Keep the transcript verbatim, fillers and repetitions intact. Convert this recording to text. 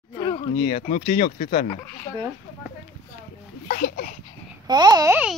Нет, мы в тенек специально. Да? Эй!